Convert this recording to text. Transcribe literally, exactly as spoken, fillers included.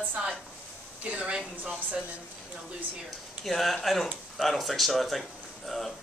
Let's not get in the rankings and all of a sudden then, you know, lose here. Yeah, I don't, I don't think so. I think uh,